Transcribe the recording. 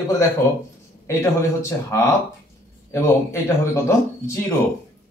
এরপরে দেখো এটা হবে হচ্ছে হাফ এবং এটা হবে কত? 0।